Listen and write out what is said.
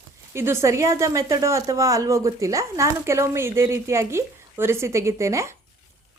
ಇದು ಸರಿಯಾದ ಮೆಥಡೋ ಅಥವಾ ಅಲ್ವೋ ಗೊತ್ತಿಲ್ಲ. ನಾನು ಕೆಲವೊಮ್ಮೆ ಇದೇ ರೀತಿಯಾಗಿ ಒರೆಸಿ ತೆಗಿತೇನೆ.